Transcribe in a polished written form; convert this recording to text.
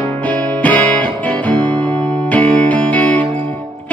(no speech)